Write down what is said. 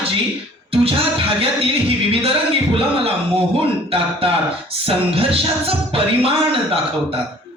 आजी, तुझ्या धाग्यातील ही विविधरंगी फुलं मला मोहून टाकतात, संघर्षाचं परिमाण दाखवतात.